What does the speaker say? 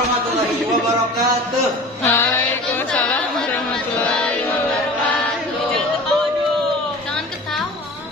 Warahmatullahi wabarakatuh. Waalaikumsalam warahmatullahi wabarakatuh. Jangan ketawa dong. Jangan ketawa.